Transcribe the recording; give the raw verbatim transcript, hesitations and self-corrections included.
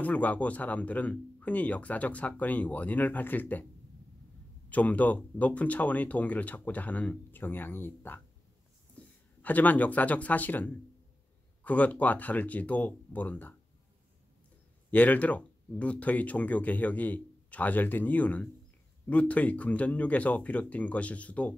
불구하고 사람들은 흔히 역사적 사건의 원인을 밝힐 때 좀 더 높은 차원의 동기를 찾고자 하는 경향이 있다. 하지만 역사적 사실은 그것과 다를지도 모른다. 예를 들어 루터의 종교개혁이 좌절된 이유는 루터의 금전욕에서 비롯된 것일 수도.